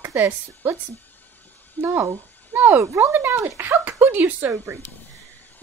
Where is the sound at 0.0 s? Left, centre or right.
Right.